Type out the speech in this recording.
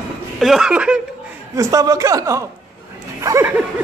Ayun. Gusto mo ka, no?